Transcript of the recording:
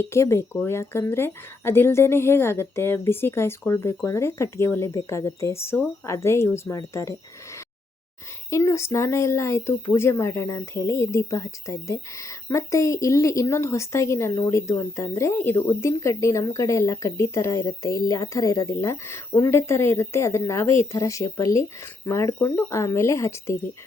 ಬೇಕೇ ಬೇಕು. ಯಾಕಂದರೆ ಅದಿಲ್ಲದೇ ಹೇಗಾಗುತ್ತೆ? ಬಿಸಿ ಕಾಯಿಸ್ಕೊಳ್ಬೇಕು ಅಂದರೆ ಕಟ್ಟಿಗೆ ಒಲೆ ಬೇಕಾಗುತ್ತೆ. ಸೊ ಅದೇ ಯೂಸ್ ಮಾಡ್ತಾರೆ. ಇನ್ನು ಸ್ನಾನ ಎಲ್ಲ ಆಯಿತು, ಪೂಜೆ ಮಾಡೋಣ ಅಂತ ಹೇಳಿ ದೀಪ ಹಚ್ತಾ ಇದ್ದೆ. ಮತ್ತು ಇಲ್ಲಿ ಇನ್ನೊಂದು ಹೊಸದಾಗಿ ನಾನು ನೋಡಿದ್ದು ಅಂತಂದರೆ ಇದು ಉದ್ದಿನ ಕಡ್ಡಿ. ನಮ್ಮ ಕಡೆ ಎಲ್ಲ ಕಡ್ಡಿ ಥರ ಇರುತ್ತೆ, ಇಲ್ಲಿ ಆ ಥರ ಇರೋದಿಲ್ಲ, ಉಂಡೆ ಥರ ಇರುತ್ತೆ. ಅದನ್ನು ನಾವೇ ಈ ಥರ ಶೇಪಲ್ಲಿ ಮಾಡಿಕೊಂಡು ಆಮೇಲೆ ಹಚ್ತೀವಿ.